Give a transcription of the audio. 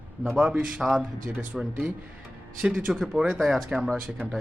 নবাবী স্বাদ যে রেস্টুরেন্টটি, সেটি চোখে পড়ে, তাই আজকে আমরা সেখানটায়।